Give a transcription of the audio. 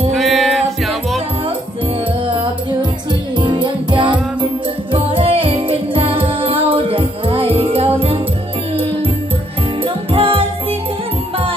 นี่เสียวง สาวเสิร์ฟอยู่ที่เวียงจันทน์ บ่ได้เป็นดาวดังอ้ายเก่านั้น น้องทานสิคืนบ้